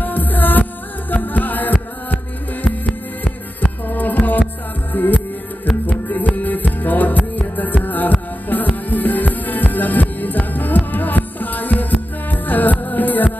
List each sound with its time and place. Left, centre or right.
0.0 s music: left
2.9 s music: left
3.8 s music: left